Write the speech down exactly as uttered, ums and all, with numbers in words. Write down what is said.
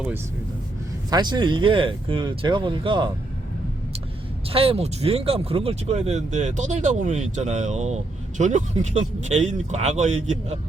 하고 있습니다. 사실 이게 그 제가 보니까 차에 뭐 주행감 그런 걸 찍어야 되는데 떠들다 보면 있잖아요. 전혀 관계없는 개인 과거 얘기야.